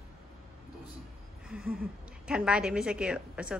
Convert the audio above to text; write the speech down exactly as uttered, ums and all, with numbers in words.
どうすん？ Can buy the Misaki also.